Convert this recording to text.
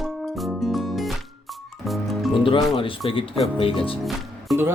বন্ধুরা, আমার স্প্যাগেটিটা হয়ে গেছে। বন্ধুরা।